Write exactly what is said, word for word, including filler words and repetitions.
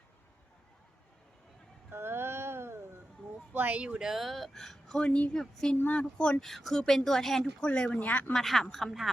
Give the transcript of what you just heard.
เออ move ไวอยู่เด้อคนนี้แบบฟินมากทุกคน คือเป็นตัวแทนทุกคนเลยวันนี้มาถามคำถาม